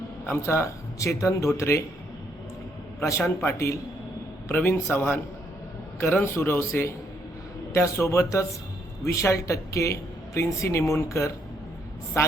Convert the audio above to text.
आमचा चेतन धोत्रे, प्रशांत पाटील, प्रवीण चव्हाण, करण सुरवसे, त्यासोबतच विशाल टक्के, प्रिन्सी निमोणकर.